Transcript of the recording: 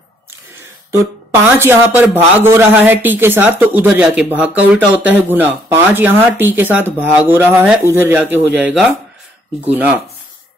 तो 5 यहां पर भाग हो रहा है t के साथ, तो उधर जाके भाग का उल्टा होता है गुना। 5 यहां t के साथ भाग हो रहा है, उधर जाके हो जाएगा गुना।